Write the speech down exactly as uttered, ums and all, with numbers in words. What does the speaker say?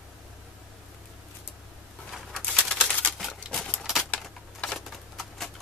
(no speech)